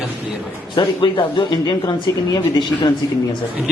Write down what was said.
کلیئر ہوئے گی۔ سر، اک واری دس دیو، انڈین کرنسی کنی ہے، ودیشی کرنسی کنی ہے سر؟